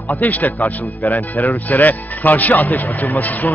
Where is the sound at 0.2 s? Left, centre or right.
Left.